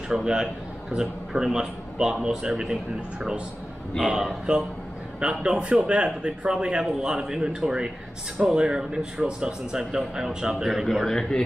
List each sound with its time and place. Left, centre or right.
0.1 s a man's voice: centre
4.5 s a man's voice: centre
11.1 s a man's voice: centre